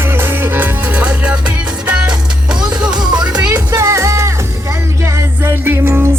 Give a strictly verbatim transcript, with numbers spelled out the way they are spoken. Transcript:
Para bizde, huzur bizde. Gel gezelim.